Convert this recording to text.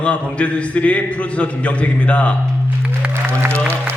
영화 범죄도시 3 프로듀서 김경택입니다. 먼저.